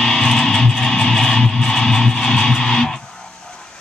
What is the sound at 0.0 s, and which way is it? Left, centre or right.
Music, centre.